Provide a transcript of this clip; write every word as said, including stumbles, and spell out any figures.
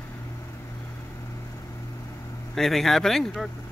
Anything happening?